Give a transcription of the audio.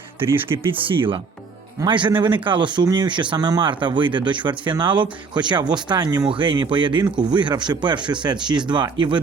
Трішки підсіла. Майже не виникало сумнівів, що саме Марта вийде до чвертьфіналу, хоча в останньому геймі поєдинку, вигравши перший сет 6-2 і